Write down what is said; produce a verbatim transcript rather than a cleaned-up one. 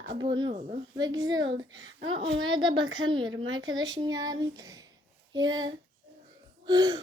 Abone olun ve güzel oldu. Ama onlara da bakamıyorum. Arkadaşım yarın ya.